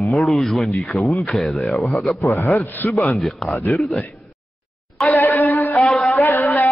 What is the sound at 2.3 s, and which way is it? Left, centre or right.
Speech, left.